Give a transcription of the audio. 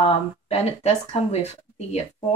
Banette does come with the 4